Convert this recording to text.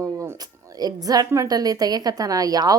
ಎಕ್ಸೈಟ್ಮೆಂಟಲ್ಲಿ ತೆಗಿಯಕತ್ತಾನ ಯಾವ.